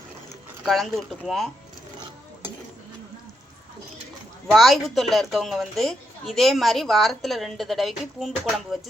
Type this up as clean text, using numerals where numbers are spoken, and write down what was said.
கலந்து விட்டுக்குவோம். வாய்வு தொல்லை இருக்கவங்க வந்து இதே மாதிரி வாரத்தில் 2 தடவைக்கு பூண்டு குழம்பு வச்சு.